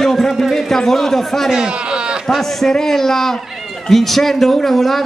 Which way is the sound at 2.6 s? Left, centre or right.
Centre.